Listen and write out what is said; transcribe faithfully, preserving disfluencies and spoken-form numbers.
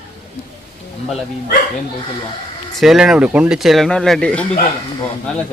அம்பலவி ஏன் போய் சொல்லுவான். சேலன்னு இப்படி கொண்டு சேலனும் இல்லாட்டி? குண்டு சேலம். ஓ, நல்ல.